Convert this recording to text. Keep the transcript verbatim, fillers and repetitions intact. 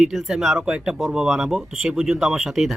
ডিটেলসে আমি আরও কয়েকটা পর্ব বানাবো, তো সেই পর্যন্ত আমার সাথেই থাকুন।